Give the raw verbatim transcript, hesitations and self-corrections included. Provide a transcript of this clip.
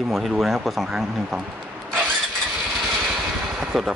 รีโมทให้ดูนะครับ กดสองครั้งหนึ่งสอง ถ้ากด